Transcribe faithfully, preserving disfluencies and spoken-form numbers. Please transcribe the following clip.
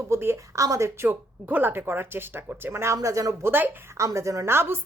দিয়ে আমাদের চোখ ঘোলাটে করার চেষ্টা করছে, মানে আমরা যেন ভোদাই, আমরা যেন না বুঝতে।